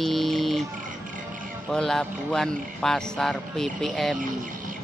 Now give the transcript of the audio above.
Pelabuhan Pasar PPM.